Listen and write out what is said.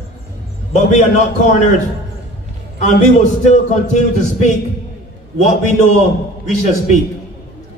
But we are not cornered, and we will still continue to speak what we know we should speak.